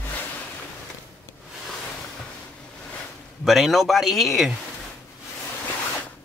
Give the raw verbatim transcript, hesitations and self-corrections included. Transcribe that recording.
But ain't nobody here.